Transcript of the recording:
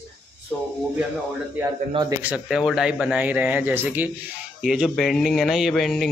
सो वो भी हमें ऑर्डर तैयार करना। और देख सकते हैं वो डाई बना ही रहे हैं। जैसे कि ये जो बेंडिंग है ना, ये बेंडिंग।